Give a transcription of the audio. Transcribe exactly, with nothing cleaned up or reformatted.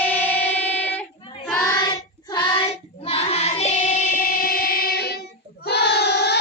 हर हर Mahadev. हो.